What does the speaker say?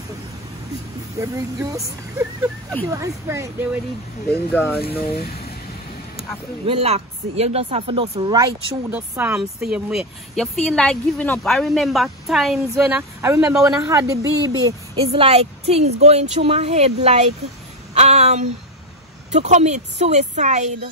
You bring juice? You want Sprite there when it Then gone now. Relax. You just have to just right through the psalm same way. You feel like giving up. I remember times when I remember when I had the baby, it's like things going through my head like to commit suicide.